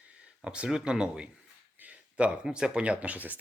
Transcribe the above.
Абсолютно новий. Так, ну це понятно, що це.